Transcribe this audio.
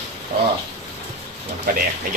อ๋อ น้ำปลาแดก